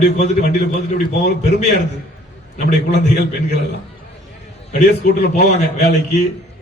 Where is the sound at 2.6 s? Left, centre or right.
Left.